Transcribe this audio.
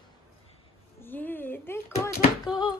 ये देखो देखो।